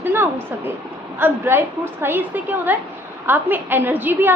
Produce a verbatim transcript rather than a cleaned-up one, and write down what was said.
जितना हो सके आप ड्राई फ्रूट्स खाइए। इससे क्या होता है, आप में एनर्जी भी।